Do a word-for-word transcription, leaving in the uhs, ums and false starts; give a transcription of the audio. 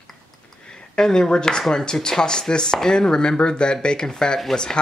And then we're just going to toss this in. Remember that bacon fat was hot.